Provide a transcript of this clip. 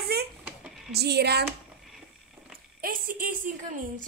Gira e si incomincia.